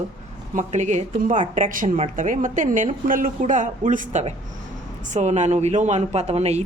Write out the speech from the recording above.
ಮಕ್ಕಳಿಗೆ ತುಂಬ ಅಟ್ರ್ಯಾಕ್ಷನ್ ಮಾಡ್ತವೆ ಮತ್ತು ನೆನಪಿನಲ್ಲೂ ಕೂಡ ಉಳಿಸ್ತವೆ. ಸೊ ನಾನು ವಿಲೋಮಾನುಪಾತವನ್ನು ಈ